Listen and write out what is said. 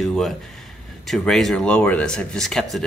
to raise or lower this. I've just kept it